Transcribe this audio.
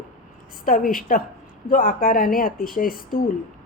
स्थविष्ट, जो आकाराने अतिशय स्थूल.